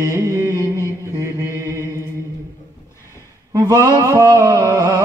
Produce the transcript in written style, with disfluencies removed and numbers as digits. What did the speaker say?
निकले। वफा।